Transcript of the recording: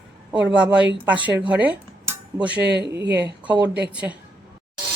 ওর বাবা ওই পাশের ঘরে বসে খবর দেখছে।